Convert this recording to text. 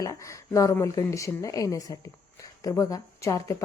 Normal कंडिशनला येण्यासाठी. तर बघा, 4 ते